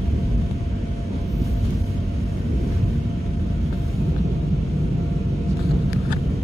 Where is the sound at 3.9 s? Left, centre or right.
Centre.